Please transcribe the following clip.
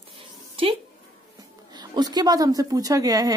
ठीक, उसके बाद हमसे पूछा गया है।